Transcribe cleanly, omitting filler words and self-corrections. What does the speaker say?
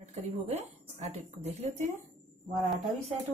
करीब हो गए, आटे को देख लेते हैं। हमारा आटा भी सेट हो।